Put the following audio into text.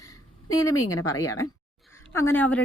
നീലിമ ഇങ്ങനെ പറയുകയാണ്. അങ്ങനെ അവർ.